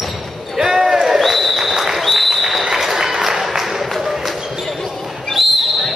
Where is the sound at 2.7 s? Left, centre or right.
Centre.